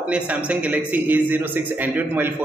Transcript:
अपने Samsung Galaxy A06 Android mobile phone।